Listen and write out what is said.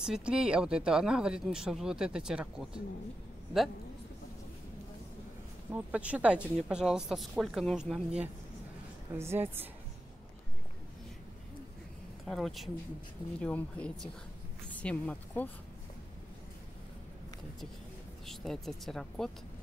Светлее, а вот это, она говорит мне, что вот это терракот. Да? Ну вот подсчитайте мне, пожалуйста, сколько нужно мне взять. Короче, берем этих 7 мотков. Вот этих считается терракот.